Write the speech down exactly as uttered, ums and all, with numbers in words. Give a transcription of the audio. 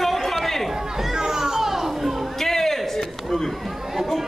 Outra vez. Que es?